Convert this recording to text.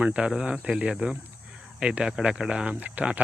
అంటారో తెలియదు. అయితే అక్కడక్కడ.